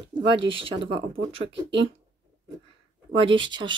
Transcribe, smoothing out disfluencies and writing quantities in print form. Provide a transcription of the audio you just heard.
22 oboczek i 26.